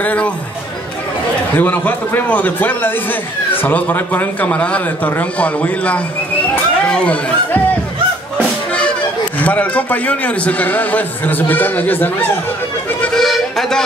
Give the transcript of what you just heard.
Guerrero. De Guanajuato, primo, de Puebla, dice. Saludos por ahí por un camarada de Torreón, Coahuila. Para el compa Junior y su carnal, pues, que nos invitaron aquí esta noche. Ahí estamos.